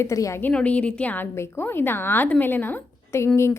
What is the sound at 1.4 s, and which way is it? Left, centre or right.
A woman's voice, left.